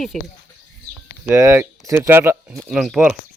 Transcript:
Te, se tata nang por.